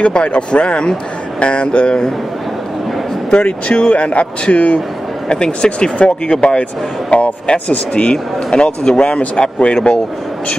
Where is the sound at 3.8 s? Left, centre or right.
Left.